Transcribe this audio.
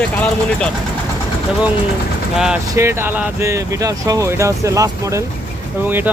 Colour monitor এবং shade আলা যে মিটার সহ, এটা হচ্ছে লাস্ট মডেল এবং এটা।